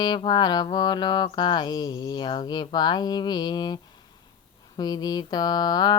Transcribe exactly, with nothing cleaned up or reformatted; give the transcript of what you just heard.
फार बोलो काही अवघे पायी विदित.